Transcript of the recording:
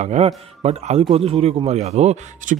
But அதுக்கு வந்து Suryakumar Yadav strict.